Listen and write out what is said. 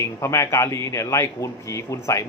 พระแม่กาลีเนี่ยไล่คูณผีคูณใส